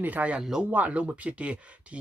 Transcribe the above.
နေထားရလုံးဝအလုံးမဖြစ်တဲ့ဒီ